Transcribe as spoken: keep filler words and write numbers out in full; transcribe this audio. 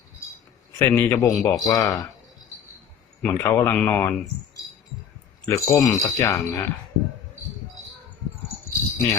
เส้นนี้จะบ่งบอกว่า เหมือนเขากำลังนอน หรือก้มสักอย่างนะฮะ นี่